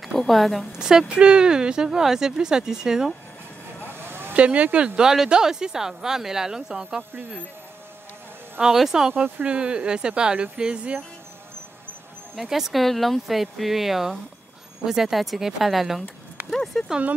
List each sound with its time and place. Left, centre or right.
0.3 s speech: centre
0.7 s speech: centre
4.0 s vehicle: right
4.3 s speech: right
8.7 s speech: centre
9.1 s speech: right
12.4 s speech: centre